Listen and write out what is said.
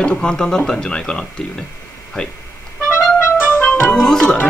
と簡単だったんじゃないかなっていうね。はい。嘘だね。